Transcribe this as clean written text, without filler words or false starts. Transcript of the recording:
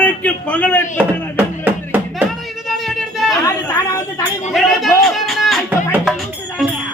பகல் வைப்பதாக நான் வேண்டுதல் வைத்திருக்கிறேன். நானும் இதுதானே எண்ணியிருந்தேன். ஆடு தானா வந்து தலை என்ன தானே? பைத்தியம், பைத்தியம், லூசு தானே.